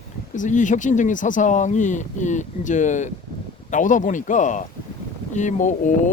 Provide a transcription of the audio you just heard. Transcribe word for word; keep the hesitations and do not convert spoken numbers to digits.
그래서 이 혁신적인 사상이 이 이제 나오다 보니까 이 뭐.